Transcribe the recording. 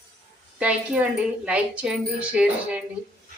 Thank you అండి. Like చేయండి, share చేయండి.